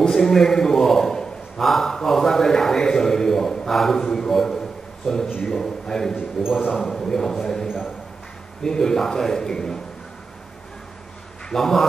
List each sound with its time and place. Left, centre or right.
0.1 s a man's voice: centre
6.4 s a man's voice: centre
6.7 s speech: centre
7.0 s a man's voice: centre
7.6 s a man's voice: centre
8.6 s a man's voice: centre
11.4 s a man's voice: centre